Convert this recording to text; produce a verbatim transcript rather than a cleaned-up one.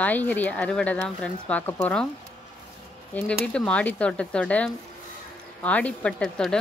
காய்கறி அறுவடை தான் ஃப்ரெண்ட்ஸ் பார்க்க போகிறோம். எங்கள் வீட்டு மாடி தோட்டத்தோட ஆடிப்பட்டத்தோட.